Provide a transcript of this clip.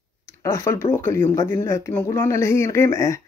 راه في ال bloc اليوم، غادي كيما نقولوا أنا لهين غير معاه.